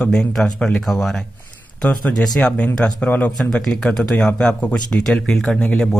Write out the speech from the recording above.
Bank transfer लिखा हुआ आ रहा है। तो दोस्तों जैसे आप बैंक ट्रांसफर वाले ऑप्शन पर क्लिक करते हो तो यहाँ पे आपको कुछ डिटेल फिल करने के लिए।